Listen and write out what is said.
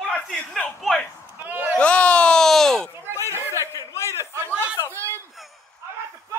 All I see is little boys. Oh! Wait a second, wait a second. Arrest him! I like to